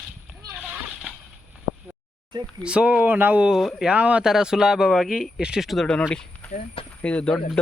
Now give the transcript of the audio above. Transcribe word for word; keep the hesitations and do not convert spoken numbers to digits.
So ನಾವು ಯಾವ ಥರ ಸುಲಭವಾಗಿ ಎಷ್ಟೆಷ್ಟು ದೊಡ್ಡ ನೋಡಿ, ಇದು ದೊಡ್ಡ.